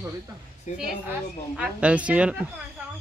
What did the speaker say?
Es cierto.